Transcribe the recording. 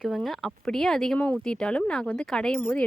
அப்படியே அதிகமாக ஊற்றிட்டாலும் நான் வந்து கடையும் போது.